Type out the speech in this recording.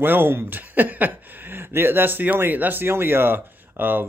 That's the only.